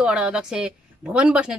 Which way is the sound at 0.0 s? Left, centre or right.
Centre.